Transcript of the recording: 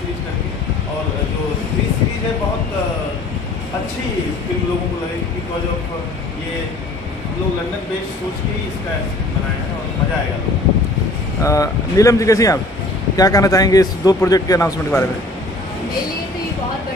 Series करके। और जो 3 सीरीज है बहुत अच्छी फिल्म लोगों को लगेगी because of ये हम लोग लंदन बेस्ड सोच के ही इसका बनाए हैं और मज़ा आएगा लोगों को। नीलम जी कैसी हैं आप, क्या कहना चाहेंगे इस दो प्रोजेक्ट के अनाउंसमेंट के बारे में? मेरे लिए तो ये बहुत।